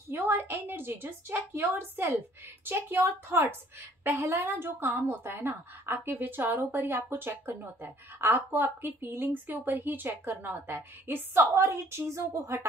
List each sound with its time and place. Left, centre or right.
0.1 s a woman's voice: right